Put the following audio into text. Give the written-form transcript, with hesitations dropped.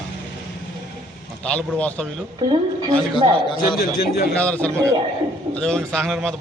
తాళ్లపూడి వాస్తవ్యులు గంగాధర శర్మ గారు, అదేవిధంగా సహ నిర్మాత.